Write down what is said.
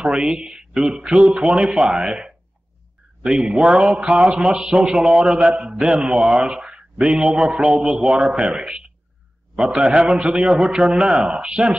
3 through 2:25, the world cosmos social order that then was, being overflowed with water, perished. But the heavens and the earth which are now, since